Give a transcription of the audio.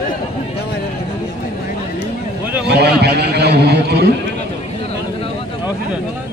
সবাই ফাইনালটা উপভোগ করুন।